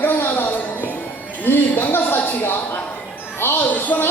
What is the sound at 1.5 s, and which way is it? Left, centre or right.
Speech, left.